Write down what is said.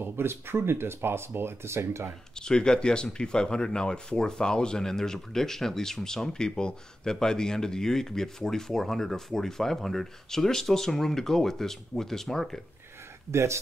But as prudent as possible at the same time. So you've got the S&P 500 now at 4,000, and there's a prediction, at least from some people, that by the end of the year you could be at 4,400 or 4,500. So there's still some room to go with this market. That's